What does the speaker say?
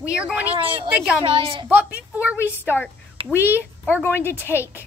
We are going to eat the gummies, but before we start, we are going to take